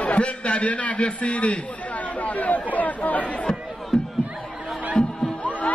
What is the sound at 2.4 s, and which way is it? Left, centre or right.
Speech, left.